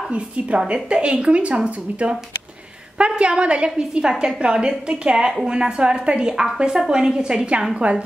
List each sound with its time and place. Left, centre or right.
0.8 s a woman's voice: centre